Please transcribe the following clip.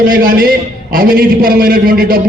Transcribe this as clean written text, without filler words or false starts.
కానీ అవినీతిపరమైనటువంటి డబ్బు.